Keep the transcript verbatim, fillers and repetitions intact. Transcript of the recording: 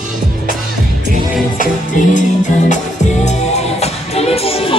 Dance with me, come on, dance.